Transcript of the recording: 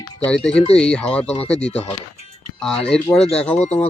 গাড়িতে কিন্তু এই হাওয়া তোমাকে দিতে হবে। আর এরপরে দেখাবো তোমাকে।